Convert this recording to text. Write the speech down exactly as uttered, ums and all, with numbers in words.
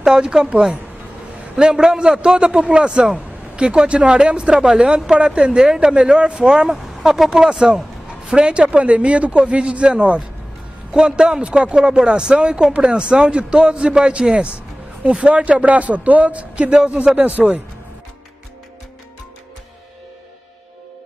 De campanha. Lembramos a toda a população que continuaremos trabalhando para atender da melhor forma a população frente à pandemia do covid dezenove. Contamos com a colaboração e compreensão de todos os ibaitienses. Um forte abraço a todos, que Deus nos abençoe.